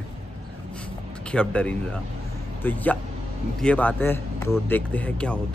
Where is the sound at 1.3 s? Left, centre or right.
Centre.